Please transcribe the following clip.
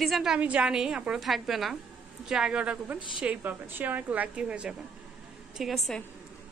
ডিজাইনটা আমি জানি আপনারা থাকবে না, যে আগে অর্ডার করবেন সেই পাবেন, সে অনেক লাকি হয়ে যাবেন, ঠিক আছে।